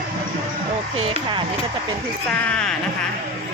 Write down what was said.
โอเคค่ะ นี่ก็จะเป็นพิซซ่านะคะ